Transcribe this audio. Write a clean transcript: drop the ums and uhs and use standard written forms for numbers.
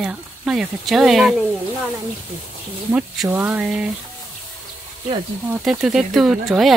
Nó giờ cái chơi mất chúa tết tu chúa.